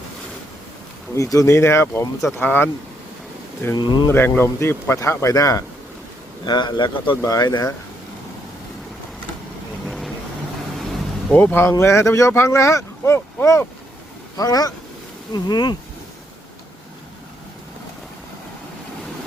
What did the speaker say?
ผมอีกตัวนี้นะครับผมสถาน ถึงแรงลมที่ปะทะใบหน้า นะฮะแล้วก็ต้นไม้นะฮะ โอ้พังแล้วฮะท่านผู้ชมพังแล้วฮะโอ้โอ้ พังแล้ว อือหือ